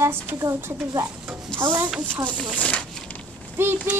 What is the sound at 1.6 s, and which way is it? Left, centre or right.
Speech, right.